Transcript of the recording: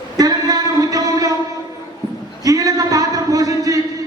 తెలంగాణ ఉద్యమంలో కీలక పాత్ర పోషించి.